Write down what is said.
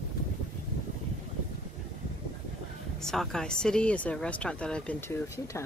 Sockeye City is a restaurant that I've been to a few times.